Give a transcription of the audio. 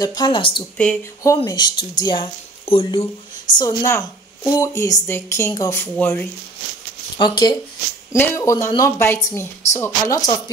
The palace to pay homage to their Olu. So now, who is the king of Warri? Okay, maybe una not bite me. So a lot of